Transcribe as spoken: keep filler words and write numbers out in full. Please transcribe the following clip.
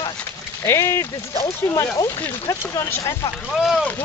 Ey, das sieht aus wie mein Onkel. Du kannst ihn doch nicht einfach.